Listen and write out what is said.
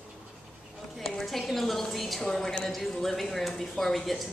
Okay, we're taking a little detour. We're going to do the living room before we get to